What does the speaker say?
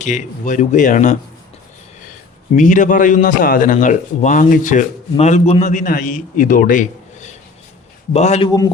വരികയാണ്. മീര പറയുന്ന സാധനങ്ങൾ വാങ്ങിച്ച് നൽകുന്നതിനായി. ഇതോടെ ബാലുവും.